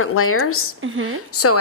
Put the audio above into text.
Layers. So